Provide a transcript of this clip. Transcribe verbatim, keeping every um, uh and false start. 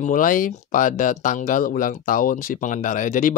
Mulai pada tanggal ulang tahun si pengendara ya. Jadi.